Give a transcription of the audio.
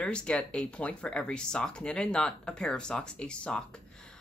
Get a point for every sock knitted, not a pair of socks, a sock.